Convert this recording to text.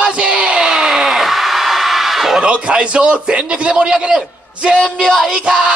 この会場を全力で盛り上げる準備はいいか。